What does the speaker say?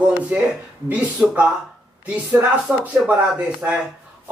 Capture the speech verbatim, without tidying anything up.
से विश्व का तीसरा सबसे बड़ा देश है।